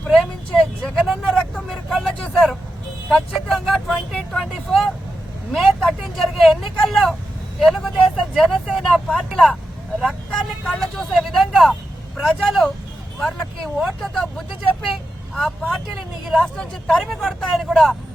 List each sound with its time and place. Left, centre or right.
0.0 s vehicle: centre
3.1 s speech: centre
10.7 s speech: centre
17.1 s speech: centre